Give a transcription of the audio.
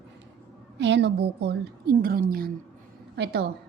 Ayan o, bukol. Ingrown yan. O, ito.